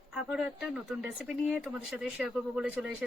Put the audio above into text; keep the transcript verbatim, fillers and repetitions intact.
আবারও একটা নতুন রেসিপি নিয়ে তোমাদের সাথে শেয়ার করবো বলে চলে এসেছি।